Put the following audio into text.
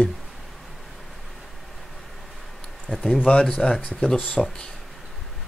É, tem vários. Ah, esse aqui é do SOC.